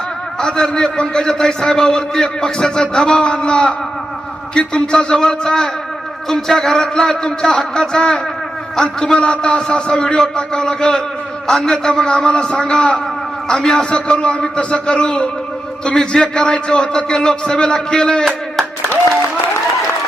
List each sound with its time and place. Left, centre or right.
0.3 s a man's voice: centre